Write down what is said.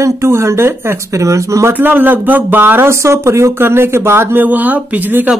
200 experiments, मतलब लगभग 1200 प्रयोग करने के बाद में वह बिजली का।